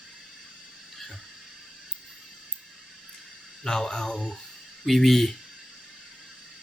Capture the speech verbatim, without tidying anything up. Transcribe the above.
ครับ เราเอา V V.